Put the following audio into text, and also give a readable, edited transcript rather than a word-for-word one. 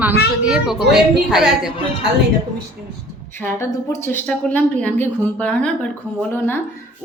মাংস দিয়ে পোকোকে একটু খাইয়ে দেবো। ঝাল নেই, দেখো মিষ্টি মিষ্টি। সারাটা দুপুর চেষ্টা করলাম প্রিয়ানকে ঘুম পাড়ানোর, বাট ঘুমোলো না।